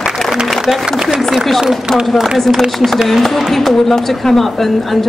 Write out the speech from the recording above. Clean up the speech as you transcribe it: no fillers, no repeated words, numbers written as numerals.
That concludes the official part of our presentation today. I'm sure people would love to come up and